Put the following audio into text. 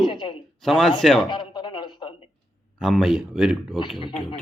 సమాజ సేవ. సహకారంతోనే నడుస్తుంది. అమ్మయ్య, very good. Okay okay okay.